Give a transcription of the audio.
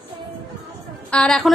আর এখন।